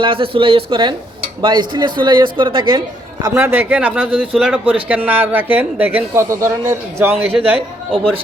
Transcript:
গ্লাসের চুলা ইউজ করেন বা স্টিলের চুলা ইউজ করে থাকেন, আপনারা দেখেন, আপনারা যদি চুলাটা পরিষ্কার না রাখেন, দেখেন কত ধরনের জং এসে যায়। অপরিষ্কার।